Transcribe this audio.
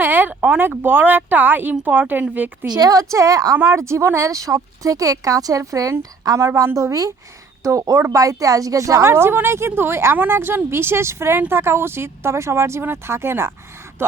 অনেক বড় একটা ইম্পর্টেন্ট ব্যক্তি। সে হচ্ছে আমার জীবনের সব থেকে কাছের ফ্রেন্ড, আমার বান্ধবী। তো ওর বাড়িতে আজকে সবার জীবনে কিন্তু এমন একজন বিশেষ ফ্রেন্ড থাকা উচিত, তবে সবার জীবনে থাকে না। তো।